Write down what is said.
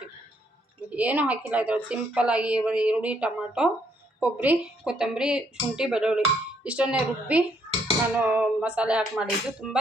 ಏನೂ ಹಾಕಿಲ್ಲ ಇದ್ರಲ್ಲಿ. ಸಿಂಪಲ್ಲಾಗಿ ಬರೀ ಈರುಳ್ಳಿ, ಟೊಮಾಟೊ, ಕೊಬ್ಬರಿ, ಕೊತ್ತಂಬರಿ, ಶುಂಠಿ, ಬೆಳ್ಳುಳ್ಳಿ ಇಷ್ಟನ್ನೇ ರುಬ್ಬಿ ನಾನು ಮಸಾಲೆ ಹಾಕಿ ಮಾಡಿದ್ದು. ತುಂಬ.